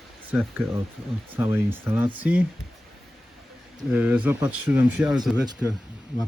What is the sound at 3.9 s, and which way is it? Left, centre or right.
Speech, centre.